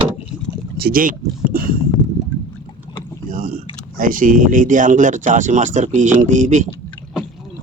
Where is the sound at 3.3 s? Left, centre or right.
Right.